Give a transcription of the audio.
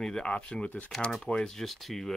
Me the option with this counterpoise just to